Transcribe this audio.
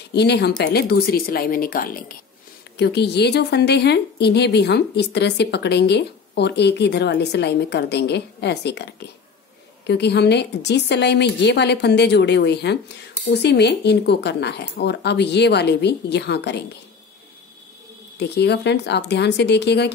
इन्हें हम पहले दूसरी सिलाई में निकाल लेंगे, क्योंकि ये जो फंदे हैं इन्हें भी हम इस तरह से पकड़ेंगे और एक इधर वाली सिलाई में कर देंगे ऐसे करके, क्योंकि हमने जिस सिलाई में ये वाले फंदे जोड़े हुए हैं उसी में इनको करना है। और अब ये वाले भी यहाँ करेंगे। देखिएगा फ्रेंड्स, आप ध्यान से देखिएगा।